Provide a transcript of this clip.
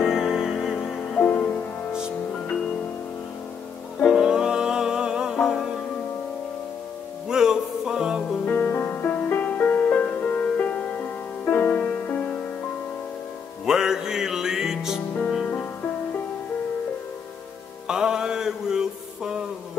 Me, I will follow. Where he leads me, I will follow.